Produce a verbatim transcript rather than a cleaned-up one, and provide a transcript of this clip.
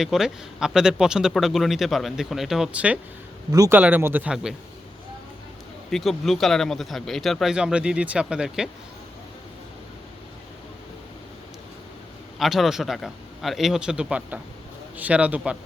করে আপনাদের পছন্দের প্রোডাক্টগুলো নিতে পারবেন। দেখুন, এটা হচ্ছে ব্লু কালারের মধ্যে থাকবে, পিকো ব্লু কালারের মধ্যে থাকবে। এটার প্রাইসও আমরা দিয়ে দিচ্ছি আপনাদেরকে আঠারোশো টাকা। আর এই হচ্ছে দুপাট্টা, সেরা দুপাট্টা।